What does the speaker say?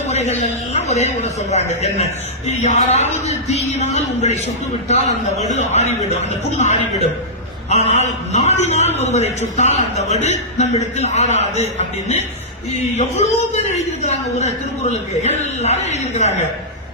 உரைகள் எல்லாம் ஒரே உரை சொல்றாங்க. என்ன, யாராவது தீயினால் உங்களை சுட்டுவிட்டால் அந்த வடு ஆறிவிடும், அந்த புண் ஆறிவிடும். ஆனால் நாவினால் ஒருவரை சுட்டால் அந்த வடு நம்மிடத்தில் ஆறாது அப்படின்னு எவ்வளவு பேர் எழுதியிருக்கிறாங்க. உரை திருக்குறளுக்கு எல்லாரும் எழுதியிருக்கிறாங்க.